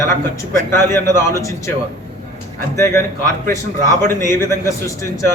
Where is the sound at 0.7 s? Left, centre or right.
Centre.